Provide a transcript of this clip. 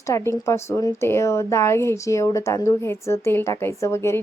स्टार्टिंगपासून ते डाळ घ्यायची, एवढं तांदूळ घ्यायचं, तेल टाकायचं वगैरे.